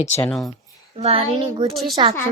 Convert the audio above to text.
ఇచ్చెను. వారిని గూర్చి సాక్ష్యం.